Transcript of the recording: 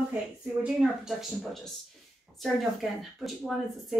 Okay, so we're doing our production budget. Starting off again, budget one is the